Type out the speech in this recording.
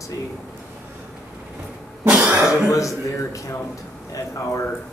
See, 'cause it was their account at our